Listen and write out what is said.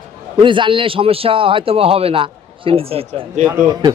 উনি জানলে সমস্যা হয়তো বা হবে না। যেহেতু।